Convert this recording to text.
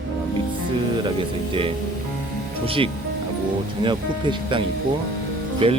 믹스라고 해서 이제 조식하고 저녁 뷔페 식당이 있고.